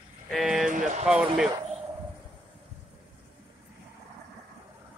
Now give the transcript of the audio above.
And power mills.